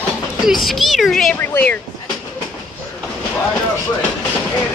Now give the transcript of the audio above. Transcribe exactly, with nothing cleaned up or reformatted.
There's skeeters everywhere.